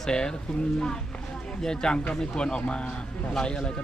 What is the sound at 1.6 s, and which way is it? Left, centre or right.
Speech, centre.